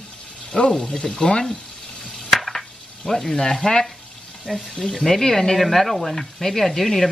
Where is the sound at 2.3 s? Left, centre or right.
Centre.